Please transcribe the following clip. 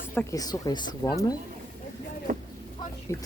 Z takiej suchej słomy. I